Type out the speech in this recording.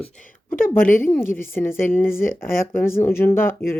Burada balerin gibisiniz. Elinizi ayaklarınızın ucunda yürüyorsunuz.